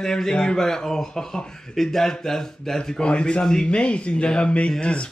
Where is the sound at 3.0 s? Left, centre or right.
Left.